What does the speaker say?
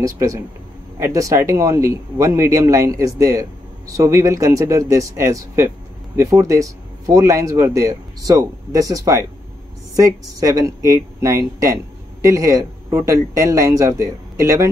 Is present. At the starting only one medium line is there, so we will consider this as fifth. Before this, 4 lines were there, so this is 5, 6, 7, 8, 9, 10. Till here total 10 lines are there. 11,